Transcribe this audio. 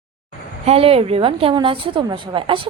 Hello everyone, কেমন আছো তোমরা সবাই? আশা